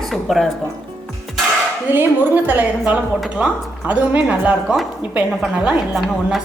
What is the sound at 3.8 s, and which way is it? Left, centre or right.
A woman's voice, right.